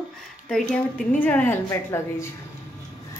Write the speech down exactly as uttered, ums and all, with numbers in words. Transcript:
ତ ଏଇଠି ଆମେ ତିନି ଜଣ ହେଲମେଟ୍ ଲଗେଇଛୁ।